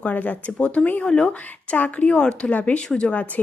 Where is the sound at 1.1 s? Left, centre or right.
Left.